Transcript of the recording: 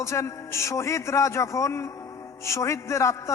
বলছেন, শহীদরা যখন শহীদদের আত্মা।